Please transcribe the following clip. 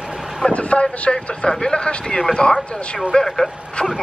Met de 75 vrijwilligers die hier met hart en ziel werken, voel ik